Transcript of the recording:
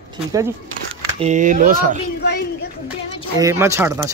ٹھیک اے جی، ایہہ لو سر۔ ایہہ میں چھڈدا۔